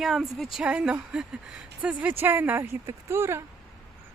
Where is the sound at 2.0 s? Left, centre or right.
Right.